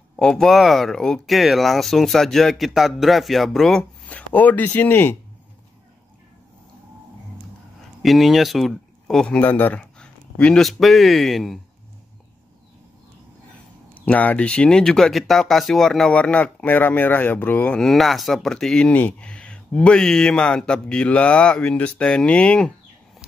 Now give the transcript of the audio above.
Over. Oke, langsung saja kita drive ya, bro. Oh, di sini. Ininya sudah. Oh, bentar, bentar. Windows Paint. Nah, di sini juga kita kasih warna-warna merah-merah ya, bro. Nah, seperti ini. Baik, mantap gila Windows Tanning.